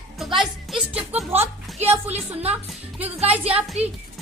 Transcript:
तो गाइस इस टिप को बहुत केयरफुली सुनना, क्योंकि गाइस ये आपकी